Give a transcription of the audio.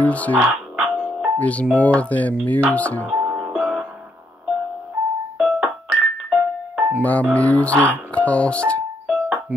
Music is more than music. My music cost.